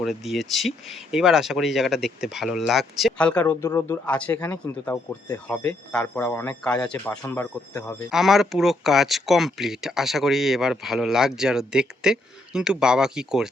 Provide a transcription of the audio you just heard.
করে দিয়েছি। এবার আশা করি এই জায়গাটা দেখতে ভালো লাগছে। হালকা রোদ্দুর রোদ্দুর আছে এখানে, কিন্তু তাও করতে হবে। তারপর আবার অনেক কাজ আছে, বাসন বার করতে হবে। আমার পুরো কাজ কমপ্লিট। আশা করি এবার ভালো লাগছে আরো দেখতে। কিন্তু বাবা কি করছে?